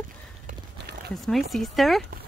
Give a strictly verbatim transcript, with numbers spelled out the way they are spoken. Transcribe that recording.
This is my sister.